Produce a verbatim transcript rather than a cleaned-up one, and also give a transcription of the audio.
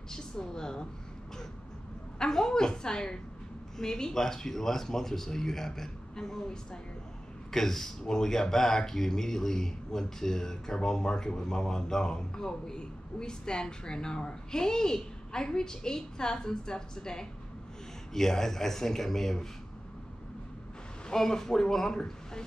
Just a little. I'm always tired. Maybe. Last few, last month or so, you have been. I'm always tired. Because when we got back, you immediately went to Carbone Market with Mama and Dong. Oh, we we stand for an hour. Hey, I reached eight thousand steps today. Yeah, I, I think I may have. Oh, I'm at forty-one hundred. I